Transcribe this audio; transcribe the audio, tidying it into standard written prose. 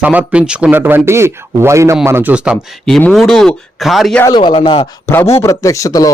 సమర్పించుకున్నటువంటి వైనం మనం చూస్తాం. ఈ మూడు కార్యాల వలన ప్రభు ప్రత్యక్షతలో.